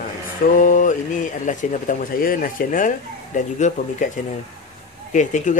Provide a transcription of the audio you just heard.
So ini adalah channel pertama saya, Nas Channel dan juga Pemikat Channel. Okay, thank you.